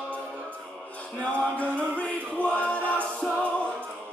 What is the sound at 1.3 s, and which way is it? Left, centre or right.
Choir, left.